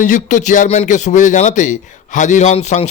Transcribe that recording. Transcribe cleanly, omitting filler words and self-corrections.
নিযুক্ত চেয়ারম্যানকে শুভেচ্ছা জানাতে হাজির হন সাংসদ।